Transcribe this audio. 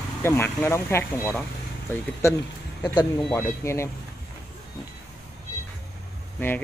Cái mặt nó đóng khác con bò đó. Tại vì cái tinh con bò đực nha anh em. Nè.